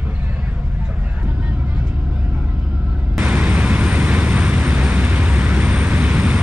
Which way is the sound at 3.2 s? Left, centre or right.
Centre.